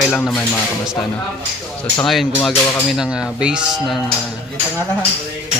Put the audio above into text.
Okay lang naman mga kamusta, no? So sa ngayon, gumagawa kami ng base ng